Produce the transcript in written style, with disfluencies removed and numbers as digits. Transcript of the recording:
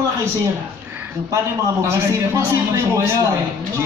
Kay sir. Paano yung mga moves? Talaga hindi ako Simple moves lang. sumayaw eh.